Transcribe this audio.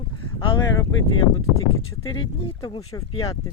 Але робити я буду тільки 4 дні, тому що в п'ятницю.